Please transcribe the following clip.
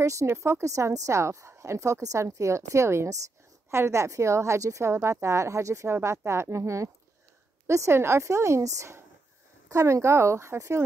Person to focus on self and focus on feelings. How did that feel? How'd you feel about that? How'd you feel about that? Mm-hmm. Listen, our feelings come and go. Our feelings.